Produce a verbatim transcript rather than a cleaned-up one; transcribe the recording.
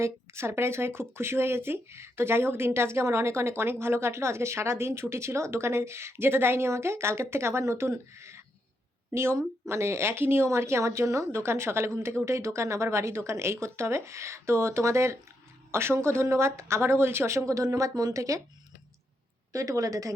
Surprise হয়ে খুব খুশি হয়ে গেছি। তো যাই হোক, দিনটা আজকে আমার অনেক অনেক অনেক ভালো কাটলো। আজকে সারা দিন ছুটি ছিল, দোকানে যেতে দেয়নি আমাকে। কালকের থেকে আবার নতুন নিয়ম, মানে একই নিয়ম আর কি আমার জন্য। দোকান সকালে ঘুম থেকে উঠেই দোকান, আবার বাড়ি দোকান, এই করতে হবে। তো তোমাদের অসংখ্য ধন্যবাদ, আবারও বলছি অসংখ্য ধন্যবাদ মন থেকে। তুই একটু বলে দে thank.